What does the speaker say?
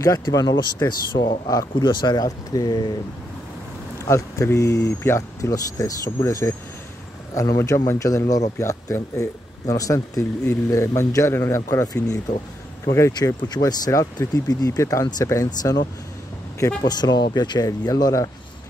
Gatti vanno lo stesso a curiosare altri piatti lo stesso, pure se hanno già mangiato nel loro piatto e nonostante il mangiare non è ancora finito, magari ci può essere altri tipi di pietanze, pensano che possono piacergli. Allora